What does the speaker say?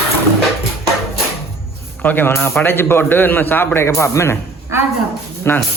ஓகேம்மா, நாங்கள் படைச்சு போட்டு நம்ம சாப்பிட பார்ப்போம் என்ன? நாங்கள்.